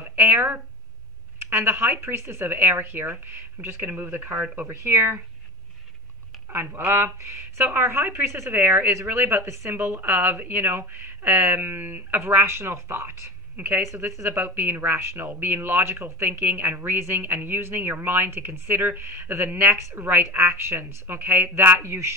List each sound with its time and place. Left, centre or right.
0.0 s speech: right
6.5 s speech: right
14.3 s speech: right